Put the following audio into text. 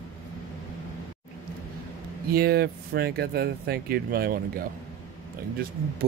Yeah, Frank, I think you might want to go. Like, just.